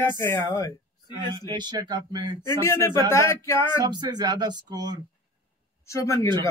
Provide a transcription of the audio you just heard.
क्या Asia cup में India ने बताया क्या सबसे ज्यादा स्कोर शुभमन गिल का।